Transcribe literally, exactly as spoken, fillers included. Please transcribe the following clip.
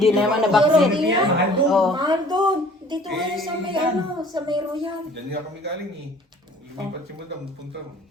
Hindi naman na vaccine. Mahal doon. Oo. Mahal doon. Dito kayo sa may ano, sa may Royal. Diyan nga kami galing eh. Lumipat si Madam, punta ron.